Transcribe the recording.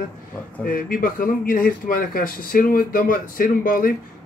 Tabii. Bir bakalım. Yine her ihtimale karşı serum bağlayıp.